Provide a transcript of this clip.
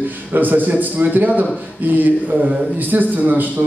соседствует рядом. И естественно, что